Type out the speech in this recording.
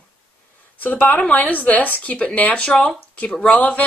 So the bottom line is this: keep it natural, keep it relevant.